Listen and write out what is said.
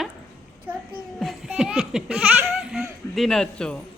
తినొచ్చు.